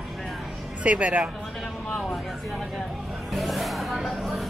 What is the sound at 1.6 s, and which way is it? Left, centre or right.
Speech, centre.